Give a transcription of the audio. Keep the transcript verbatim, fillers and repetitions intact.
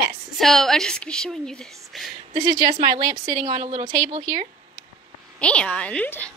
Yes, so I'm just gonna be showing you this. This is just my lamp sitting on a little table here. And